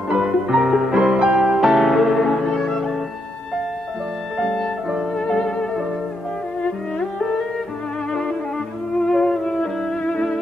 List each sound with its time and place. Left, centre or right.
0.1 s music: centre
1.6 s music: centre
4.4 s music: centre
9.0 s music: centre